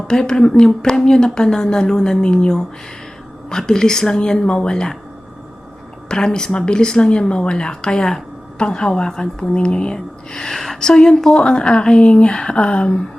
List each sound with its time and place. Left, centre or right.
0.1 s speech: centre
6.1 s speech: centre
10.4 s a woman's voice: centre
10.8 s speech: left